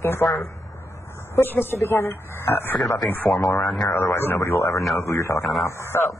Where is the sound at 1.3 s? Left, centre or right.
Left.